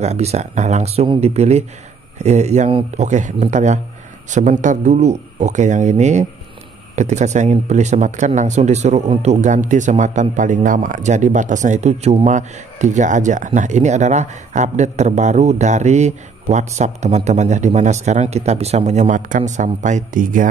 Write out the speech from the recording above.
Nggak bisa. Nah, langsung dipilih yang oke, bentar ya, sebentar dulu. Oke, yang ini ketika saya ingin pilih sematkan, langsung disuruh untuk ganti sematan paling lama. Jadi batasnya itu cuma 3 aja. Nah, ini adalah update terbaru dari WhatsApp teman-teman ya, dimana sekarang kita bisa menyematkan sampai 3